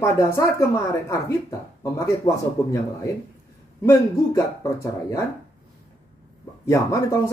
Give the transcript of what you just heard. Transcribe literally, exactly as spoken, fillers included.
Pada saat kemarin Arvita memakai kuasa hukum yang lain menggugat perceraian, Yama minta tolong.